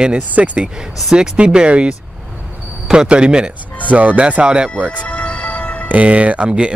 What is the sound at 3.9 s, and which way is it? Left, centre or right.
Speech, right.